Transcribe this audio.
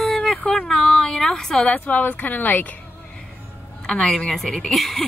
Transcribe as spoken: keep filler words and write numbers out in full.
Mejor no, you know? So that's why I was kind of like, I'm not even gonna say anything.